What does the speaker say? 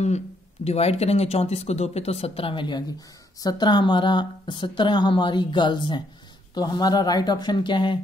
Divide करेंगे 34 को 2 पे तो 17 वैल्यू आएगी। 17 हमारी गर्ल्स हैं, तो हमारा राइट ऑप्शन क्या है?